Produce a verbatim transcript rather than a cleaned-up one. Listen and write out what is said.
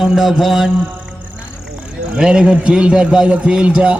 Of one. Very good fielded by the fielder.